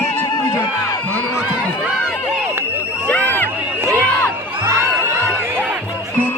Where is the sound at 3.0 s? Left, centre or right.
Left.